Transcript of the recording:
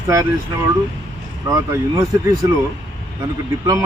తయారు చేసిన వాడు. తర్వాత యూనివర్సిటీస్లో తనకు డిప్లొమా.